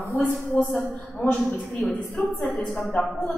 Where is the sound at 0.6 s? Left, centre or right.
Left.